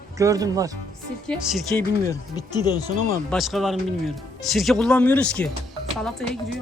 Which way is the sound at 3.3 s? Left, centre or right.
Centre.